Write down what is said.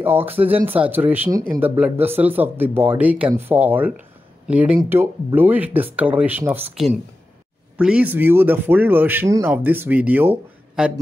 Oxygen saturation in the blood vessels of the body can fall, leading to bluish discoloration of skin. Please view the full version of this video at